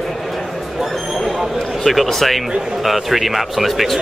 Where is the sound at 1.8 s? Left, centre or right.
Centre.